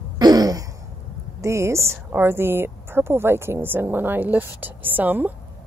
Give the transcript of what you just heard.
These are the purple Vikings, and when I lift some,